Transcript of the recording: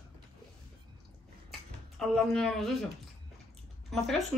আল্লাহ নিয়ামত অইছে। মাথা।